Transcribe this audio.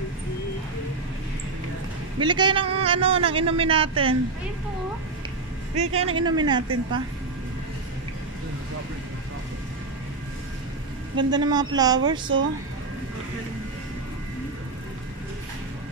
Bili kayo ng ano, ng inumin natin. Ayun po, oh. Bili kayo ng inumin natin pa. Ganda ng mga flowers, oh.